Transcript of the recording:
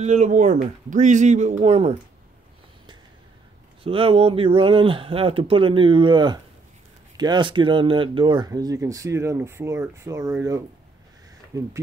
Little warmer. Breezy, but warmer. So that won't be running. I have to put a new gasket on that door. As you can see it on the floor, it fell right out in